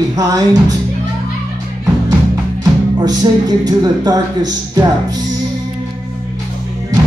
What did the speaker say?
Behind or sink into the darkest depths.